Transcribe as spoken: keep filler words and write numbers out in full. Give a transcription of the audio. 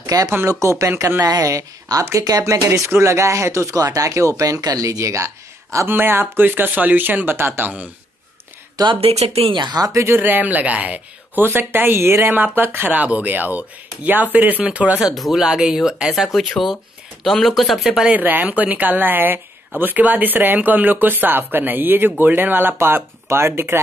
Cap हम लोग को ओपन करना है। आपके कैप में अगर स्क्रू लगा है तो उसको हटा के ओपन कर लीजिएगा। अब मैं आपको इसका सॉल्यूशन बताता हूँ। तो आप देख सकते हैं यहाँ पे जो रैम लगा है, हो सकता है ये रैम आपका खराब हो गया हो या फिर इसमें थोड़ा सा धूल आ गई हो, ऐसा कुछ हो। तो हम लोग को सबसे पहले रैम को निकालना है। अब उसके बाद इस रैम को हम लोग को साफ करना है। ये जो गोल्डन वाला पा, पार्ट दिख रहा है।